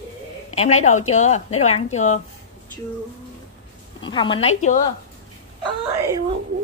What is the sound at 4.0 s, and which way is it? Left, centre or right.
Speech, left.